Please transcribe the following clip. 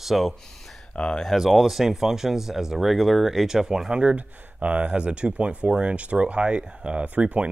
So it has all the same functions as the regular HF100. Has a 2.4 inch throat height, 3.9